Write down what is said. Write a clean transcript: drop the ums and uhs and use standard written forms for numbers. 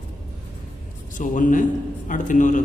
So ஒன்று, அடுத்து இன்னொரு.